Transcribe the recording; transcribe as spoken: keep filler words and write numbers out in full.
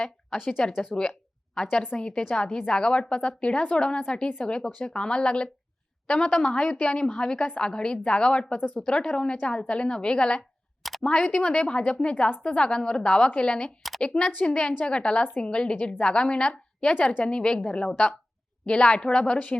अशी चर्चा सुरू आहे. आचारसंहितेच्या आधी जागा वाटपाचा तिढा सोडवण्यासाठी सगळे पक्ष कामाला लागलेत. त्यामुळे आता महायुती आणि महाविकास आघाडीत जागा वाटपाचं सूत्र ठरवण्याच्या हालचालींना वेग आलाय. महायुतीमध्ये भाजपने जास्त जागांवर दावा केल्याने एकनाथ शिंदे यांच्या गटाला सिंगल डिजिट जागा मिळणार या चर्चांनी वेग धरला होता. गेला आठवडाभर शिंदे.